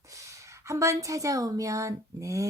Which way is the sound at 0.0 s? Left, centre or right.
Right.